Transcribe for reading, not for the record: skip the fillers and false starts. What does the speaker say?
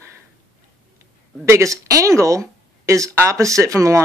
Biggest angle is opposite from the